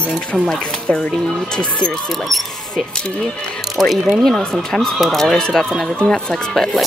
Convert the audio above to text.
Range from like 30 to seriously like 50, or even, you know, sometimes $4. So that's another thing that sucks, but like